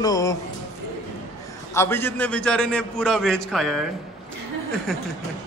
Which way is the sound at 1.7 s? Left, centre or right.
Centre.